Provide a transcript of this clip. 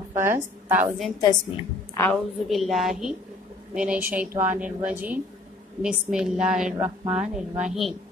First, Ta'awuz and Tasmiyah. A'udhu billahi minash shaitanir rajeem. Bismillahir Rahmanir Rahim.